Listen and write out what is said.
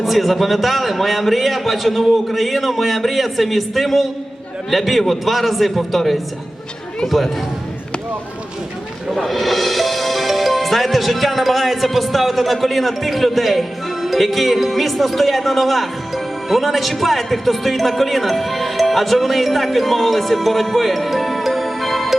Ці запам'ятали? Моя мрія, бачу нову Україну, моя мрія — це мій стимул для бігу. Два рази повторюється куплет. Знаєте, життя намагається поставити на коліна тих людей, які міцно стоять на ногах. Воно не чіпає тих, хто стоїть на колінах, адже вони і так відмовилися від боротьби.